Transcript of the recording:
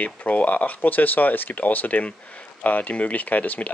Pro A8 Prozessor. Es gibt außerdem die Möglichkeit, es mit